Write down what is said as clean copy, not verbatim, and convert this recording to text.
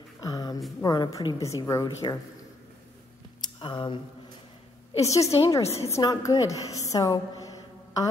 We're on a pretty busy road here. It's just dangerous. It's not good. So.